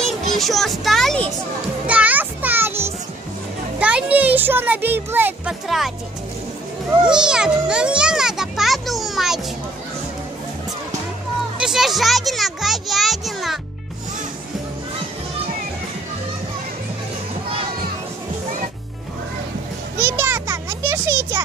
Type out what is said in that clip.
Деньги еще остались? Да, остались. Дай мне еще на Бейблейд потратить. Нет, но мне надо подумать. Ты же жадина, говядина. Ребята, напишите,